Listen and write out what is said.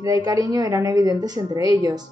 Y cariño eran evidentes entre ellos.